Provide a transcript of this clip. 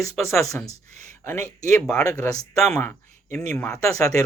પ્રશાસન અને એ બાળક રસ્તામાં એમની માતા સાથે.